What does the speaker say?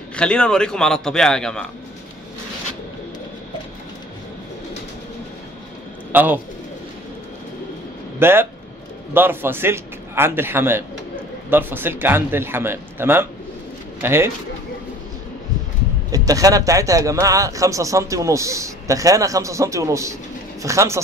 خلينا نوريكم على الطبيعة يا جماعة. اهو باب ضرفه سلك عند الحمام، ضرفه سلك عند الحمام، تمام؟ اهي التخانه بتاعتها يا جماعة 5 سم ونص، تخانه 5 سم ونص في 5.